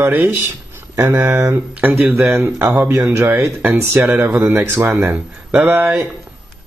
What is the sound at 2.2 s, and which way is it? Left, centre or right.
A man's voice, right.